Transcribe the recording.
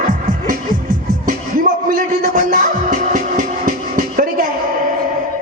ನಿಮ್ಮ ಮಿಲಿಟರಿದ ಬಂದ ಕಡಿಕೆ.